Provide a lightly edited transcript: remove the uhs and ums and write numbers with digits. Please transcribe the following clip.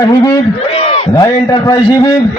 Hip hip, Roy enterprise hip hip.